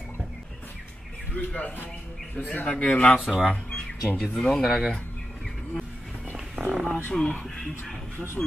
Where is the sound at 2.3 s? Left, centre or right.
Left.